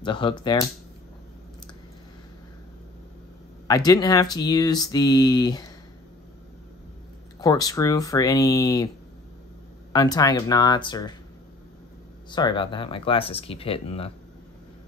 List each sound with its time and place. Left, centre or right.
0.0 s speech: centre
3.6 s speech: centre
7.3 s speech: centre
9.9 s speech: centre
12.3 s speech: centre